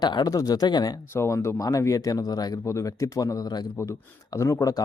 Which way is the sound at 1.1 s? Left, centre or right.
Left.